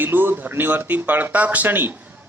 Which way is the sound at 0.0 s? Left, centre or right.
Right.